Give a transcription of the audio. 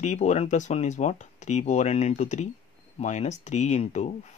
3 power n plus 1 is what? 3 power n into 3 minus 3 into